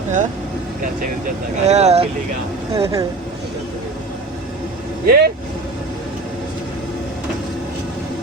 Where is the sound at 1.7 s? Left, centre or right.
Centre.